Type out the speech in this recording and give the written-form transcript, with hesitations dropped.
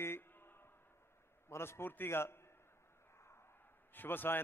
మనస్ఫూర్తిగా శుభ సాయం.